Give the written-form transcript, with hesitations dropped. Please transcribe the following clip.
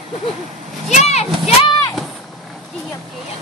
Yes, yes!